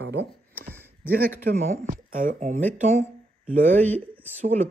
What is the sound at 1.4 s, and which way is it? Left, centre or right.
Speech, right.